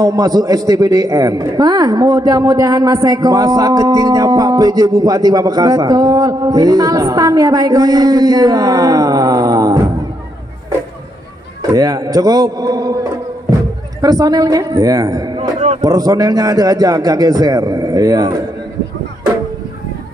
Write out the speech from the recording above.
Masuk STPDN. Wah, mudah-mudahan Mas Eko. Masa kecilnya Pak PJ Bupati Pamekasan. Betul. Minimal stan ya Pak Eko ya juga. Iya. Ya, cukup. Personelnya? Ya. Personelnya aja agak geser. Iya.